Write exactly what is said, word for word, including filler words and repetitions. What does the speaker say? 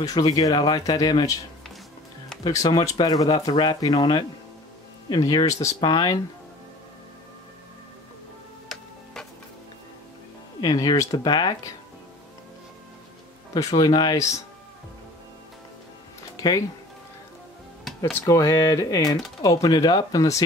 Looks really good. I like that image. Looks so much better without the wrapping on it. And here's the spine. And here's the back. Looks really nice. Okay, let's go ahead and open it up and let's see.